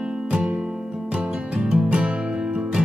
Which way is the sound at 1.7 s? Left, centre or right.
Right.